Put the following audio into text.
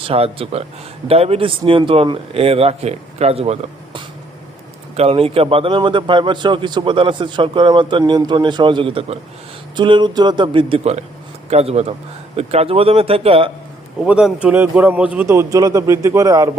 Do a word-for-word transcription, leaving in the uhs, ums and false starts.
সাহায্য করে। ডায়াবেটিস নিয়ন্ত্রণ এ রাখে কাজু বাদাম, কারণ এই বাদামের মধ্যে ফাইবার সহ কিছু উপাদান আছে, শর্করার মাত্রা নিয়ন্ত্রণে সহযোগিতা করে। চুলের উজ্জ্বলতা বৃদ্ধি করে কাজু বাদাম। কাজু বাদামে থাকা উপাদান চুলের গোড়া মজবুত ও উজ্জ্বলতা বৃদ্ধি করে আর।